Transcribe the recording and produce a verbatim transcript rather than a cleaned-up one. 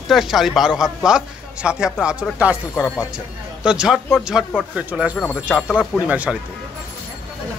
শাড়ি বারো had plus, সাথে আপনার আঁচলে টার্সেল করা পাচ্ছেন। তো ঝটপট ঝটপট করে চলে আসবেন আমাদের চারতলার পূর্ণিমার শাড়িতে।